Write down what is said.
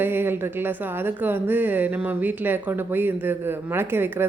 வகைகள் இருக்குல்ல, ஸோ அதுக்கு வந்து நம்ம வீட்டில் கொண்டு போய் இந்த முளைக்க வைக்கிறது.